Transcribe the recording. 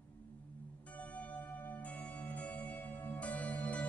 (no speech)